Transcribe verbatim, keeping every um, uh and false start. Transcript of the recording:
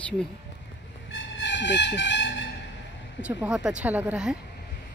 में हूँ। देखिए मुझे बहुत अच्छा लग रहा है।